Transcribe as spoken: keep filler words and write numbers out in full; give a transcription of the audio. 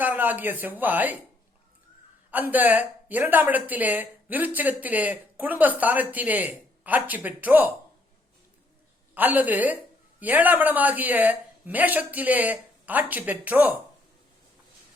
காரனாகிய செவ்வாய் அந்த இரண்டாம் இடத்திலே விருச்சிகத்திலே குடும்பஸ்தானத்திலே ஆட்சி பெற்றோ அல்லது ஏழாம் இடமாகிய மேஷத்திலே ஆட்சி பெற்றோ.